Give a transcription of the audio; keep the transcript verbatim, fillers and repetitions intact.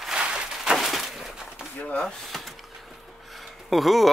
Yes. Woohoo!